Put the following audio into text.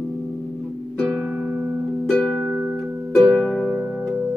(no speech)